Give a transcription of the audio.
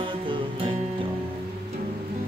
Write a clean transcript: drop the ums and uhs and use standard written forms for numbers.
Thương anh trọn.